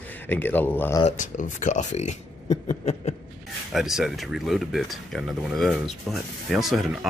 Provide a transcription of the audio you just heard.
and get a lot of coffee. I decided to reload a bit, got another one of those, but they also had an